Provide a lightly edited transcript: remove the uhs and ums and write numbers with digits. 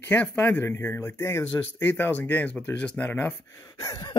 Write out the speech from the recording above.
Can't find it in here. You're like, dang, there's just 8,000 games, but there's just not enough.